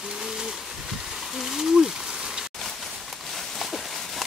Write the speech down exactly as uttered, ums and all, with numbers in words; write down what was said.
อุ้ย